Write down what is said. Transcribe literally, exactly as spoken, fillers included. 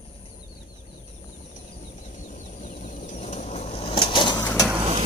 (no speech)